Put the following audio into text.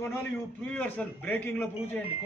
You prove yourself. బ్రేకింగ్లో prove చేయండి.